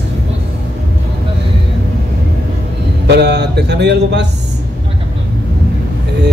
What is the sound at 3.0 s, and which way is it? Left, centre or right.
Speech, right.